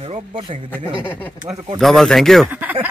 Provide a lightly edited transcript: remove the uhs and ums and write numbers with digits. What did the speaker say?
Double thank you दिने। Double thank you.